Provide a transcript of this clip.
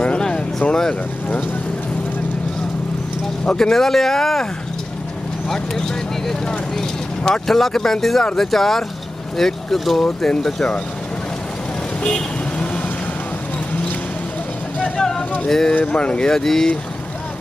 سوہنا ہیگا، ہاں۔ اوہ کنے دا لیا؟ 8 35 دے چار دے۔ 8,35,000 دے چار۔ اک، دو، تن تے چار۔ ایہہ بن گیا جی۔